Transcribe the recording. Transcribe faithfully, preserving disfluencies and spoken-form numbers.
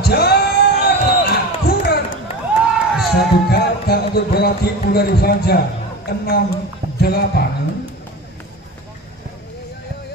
Akurat. Satu kata untuk bola tipu dari Fajar. Enam delapan.